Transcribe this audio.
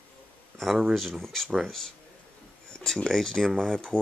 Not original, Express. Got two HDMI ports.